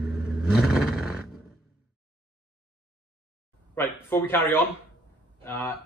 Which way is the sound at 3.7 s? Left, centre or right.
Centre.